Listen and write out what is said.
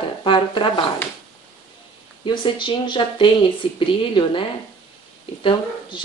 para o trabalho. E o cetim já tem esse brilho, né? Então,